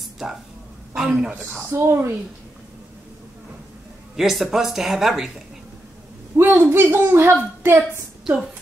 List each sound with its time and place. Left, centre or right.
0.9 s a woman's voice: centre
1.3 s a woman's voice: right
4.2 s speech: centre
6.3 s a woman's voice: right